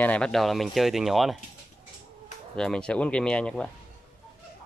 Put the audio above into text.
Này bắt đầu là mình chơi từ nhỏ này. Giờ mình sẽ uốn cây me nha các bạn.